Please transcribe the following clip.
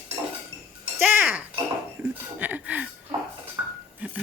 จ้า